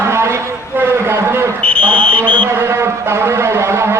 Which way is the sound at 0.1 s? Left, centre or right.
Right.